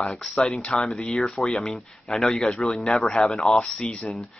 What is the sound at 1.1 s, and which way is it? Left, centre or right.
Speech, centre.